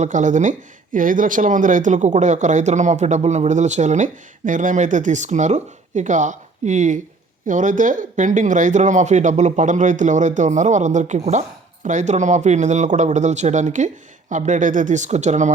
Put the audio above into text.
కాలేదని, ఈ 5 లక్షల మంది రైతులకు కూడా యొక్క రైతు రుణమాఫీ డబ్బులను విడుదల చేయాలని నిర్ణయం అయితే తీసుకున్నారు. ఇక ఈ ఎవరైతే పెండింగ్ రైతు రుణమాఫీ డబ్బులు పడని రైతులు ఎవరైతే ఉన్నారో వారందరికీ కూడా రైతు రుణమాఫీ నిధులను కూడా విడుదల చేయడానికి అప్డేట్ అయితే తీసుకొచ్చారన్నమాట.